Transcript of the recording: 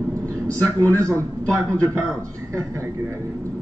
Second one is I'm 500 pounds. Get out of here.